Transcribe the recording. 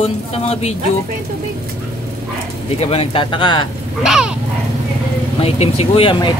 Sa mga video. Hindi ka ba nagtataka? Hindi. Maitim si kuya, maitim.